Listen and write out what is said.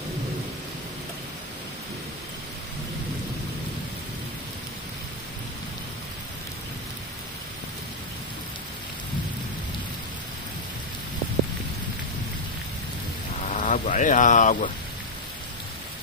É água, é água.